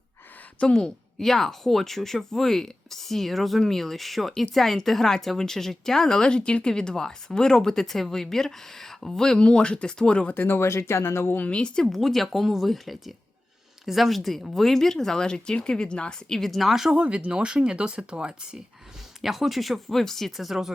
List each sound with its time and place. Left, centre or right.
0.7 s speech: centre
10.3 s speech: left
11.5 s speech: left
11.9 s speech: centre; by 16.1 s left
16.3 s speech: centre
16.9 s speech: right
19.2 s speech: centre